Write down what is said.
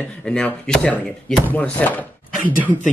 And now you're selling it. You want to sell it. I don't think.